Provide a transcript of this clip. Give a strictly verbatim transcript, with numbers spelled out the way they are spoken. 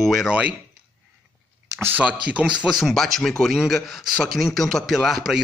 Herói. Só que como se fosse um Batman e Coringa, só que nem tanto apelar para isso.